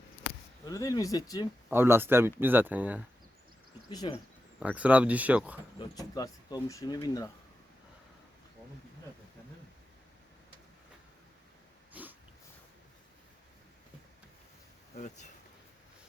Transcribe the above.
Öyle değil mi İzzetciğim? Abi lastikler bitmiş zaten ya. Bitmiş mi? Baksana abi diş yok. Yok, çift lastik olmuş 20 bin lira. Onu bilmiyorum sen değil mi? Evet.